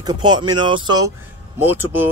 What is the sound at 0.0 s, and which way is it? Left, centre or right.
Speech, centre.